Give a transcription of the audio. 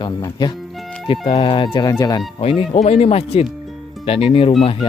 Teman-teman ya. Kita jalan-jalan. Oh, ini masjid dan ini rumah.